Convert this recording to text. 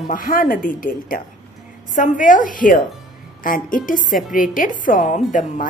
Mahanadi Delta, somewhere here, and it is separated from the